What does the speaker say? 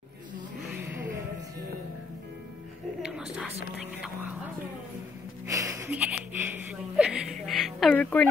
The most awesome thing in the world. I'm recording.